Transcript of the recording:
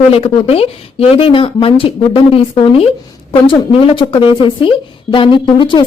లేకపోతే ఏదైనా మంచి గుడ్డను తీసుకొని కొంచెం నీళ్ళ చుక్క వేసేసి దాన్ని తుడిచేసి.